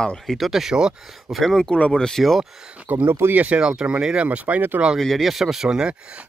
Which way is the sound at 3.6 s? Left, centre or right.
Centre.